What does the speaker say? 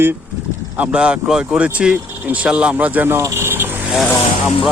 আমরা ক্রয় করেছি। ইনশাল্লাহ আমরা যেন আমরা।